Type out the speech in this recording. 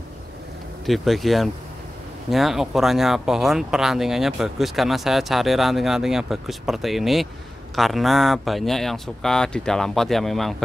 Di bagiannya ukurannya pohon, perantingannya bagus, karena saya cari ranting-ranting yang bagus seperti ini karena banyak yang suka di dalam pot ya memang.